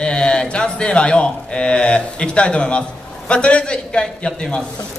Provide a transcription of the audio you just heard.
チャンステーマ4、いきたいと思います。まあ、とりあえず一回やってみます。